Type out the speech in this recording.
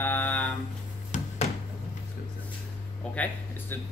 Ok, hvis du